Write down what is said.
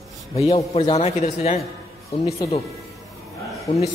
भैया ऊपर जाना है, किधर से जाएं? 1902। 19।